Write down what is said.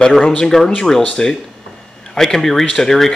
Better Homes and Gardens Real Estate. I can be reached at area